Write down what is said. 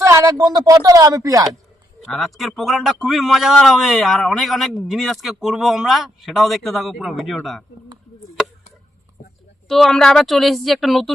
আর এক বন্ধু পটল, আমি পেঁয়াজ। আর আজকের প্রোগ্রামটা খুবই মজাদার হবে, আর অনেক অনেক জিনিস আজকে করব আমরা, সেটাও দেখতে থাকো পুরো ভিডিওটা। তো আমরা আবার চলে এসেছি একটা নতুন।